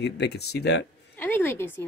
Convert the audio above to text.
They could see that. I think they can see.